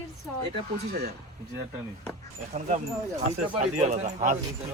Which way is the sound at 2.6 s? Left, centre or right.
Right.